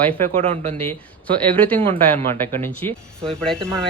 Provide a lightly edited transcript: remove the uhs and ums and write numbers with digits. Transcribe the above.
Wifi కూడా ఉంటుంది. So everything ఉంటాయన్నమాట ఇక్కడ నుంచి. సో ఇప్పుడైతే మనం